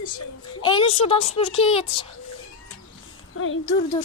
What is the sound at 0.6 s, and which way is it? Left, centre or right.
A child's voice, centre.